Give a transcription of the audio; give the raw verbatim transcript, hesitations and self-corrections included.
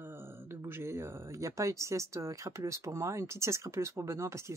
De bouger. Il n'y a pas eu de sieste crapuleuse pour moi, une petite sieste crapuleuse pour Benoît parce qu'il